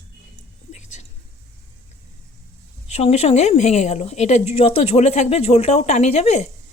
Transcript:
দেখছেন, সঙ্গে সঙ্গে ভেঙে গেল। এটা যত ঝোলে থাকবে ঝোলটাও টানিয়ে যাবে।